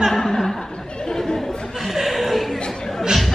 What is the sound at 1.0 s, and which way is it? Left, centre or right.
Chatter, centre.